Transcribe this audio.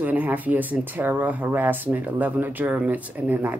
2.5 years in terror, harassment, 11 adjournments, and then I